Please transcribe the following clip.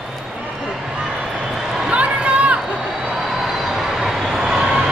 No, no, no.